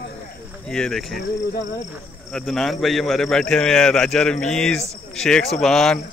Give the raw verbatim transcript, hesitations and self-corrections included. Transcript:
ये देखें, अदनान भाई हमारे बैठे हुए हैं, राजा रमीज़, शेख सुबहान।